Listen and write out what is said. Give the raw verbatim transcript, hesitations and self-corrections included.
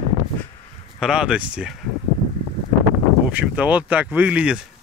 Радости. В общем-то, вот так выглядит.